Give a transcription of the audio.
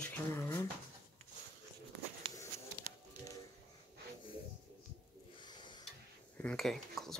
Camera around. Okay, close.